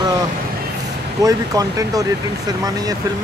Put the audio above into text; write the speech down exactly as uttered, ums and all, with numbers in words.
कोई भी content oriented cinema नहीं है। फिल्म।